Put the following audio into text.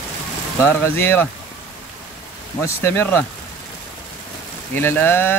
أمطار غزيرة مستمرة إلى الآن.